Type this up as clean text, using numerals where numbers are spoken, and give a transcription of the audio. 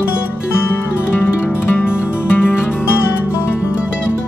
(no speech)